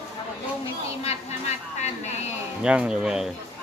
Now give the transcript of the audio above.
ลุงมีสี่มัดห้ามัดท่านแม่ ยังอยู่แม่.